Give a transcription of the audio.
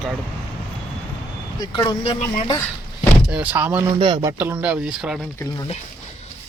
కాడు ఇక్కడ ఉంది అన్నమాట. సామాన్ ఉండే, బట్టలు ఉండే, అవి తీసుకురావడానికి వెళ్ళి ఉండే.